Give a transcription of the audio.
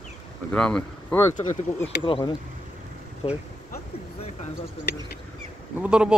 Nagramy. Pawełek, czekaj tylko jeszcze trochę, nie? Co jest? A ty zajechałem, zobaczyłem. No bo do roboty.